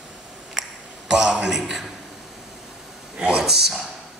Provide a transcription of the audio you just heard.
Павлик у отца.